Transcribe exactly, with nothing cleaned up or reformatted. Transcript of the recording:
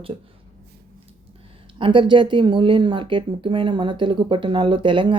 అంతర్జాతీయ మూల్యం మార్కెట్ ముఖ్యమైన మన తెలుగు పట్టణాల్లో తెలంగాణ.